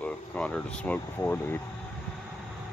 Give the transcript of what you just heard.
So come out here to smoke before I do.